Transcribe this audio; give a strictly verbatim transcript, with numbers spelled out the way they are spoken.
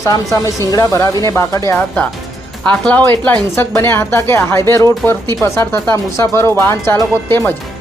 સામસામે શિંગડા ભરાવીને બાકડ્યા હતા. આખલાઓ એટલા હિંસક બન્યા હતા કે હાઈવે રોડ પરથી પસાર થતા મુસાફરો, વાહન ચાલકો તેમજ